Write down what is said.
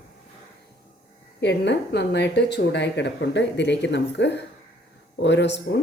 എണ്ണ നന്നായിട്ട് ചൂടായി കിടപ്പുണ്ട്. ഇതിലേക്ക് നമുക്ക് ഓരോ സ്പൂൺ